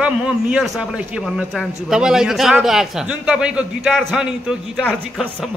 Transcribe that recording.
म मेयर साहबलाई के भन्न चाहन्छु भने, मेयर साहब, जुन तपाईँको गिटार छ नि, त्यो गिटार चाहिँ कसम।